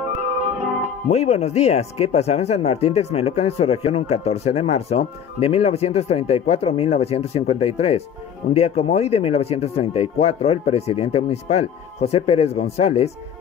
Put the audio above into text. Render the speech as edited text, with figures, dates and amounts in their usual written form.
Muy buenos días. ¿Qué pasaba en San Martín Texmelucan en su región un 14 de marzo de 1934 a 1953? Un día como hoy de 1934, el presidente municipal, José Pérez González,